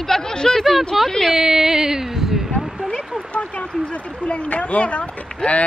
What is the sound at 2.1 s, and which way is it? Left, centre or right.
Speech, centre.